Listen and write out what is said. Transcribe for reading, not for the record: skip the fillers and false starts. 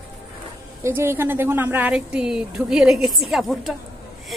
এই যে এখানে দেখুন আমরা আরেকটি ঢুকিয়ে রেখেছি কাপড়টা।